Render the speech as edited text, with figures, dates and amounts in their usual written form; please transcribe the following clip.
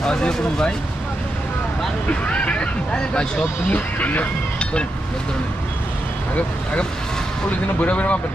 ভাই ভাই সব তুমি ধরুন আগে আগে পলিথিনে ভরে ভরে মাপেন।